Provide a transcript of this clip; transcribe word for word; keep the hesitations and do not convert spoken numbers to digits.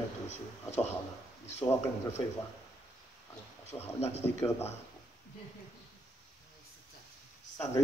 读书。他说好了，你说话跟你是废话。我说好，那你去割吧。上个。